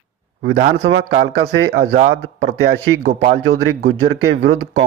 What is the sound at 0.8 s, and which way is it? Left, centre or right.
Speech, right.